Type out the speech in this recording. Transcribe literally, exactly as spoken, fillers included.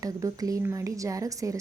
ತೆಗೆದು ಕ್ಲೀನ್ ಮಾಡಿ ಜಾರಿಗೆ ಸೇರಿಸ್.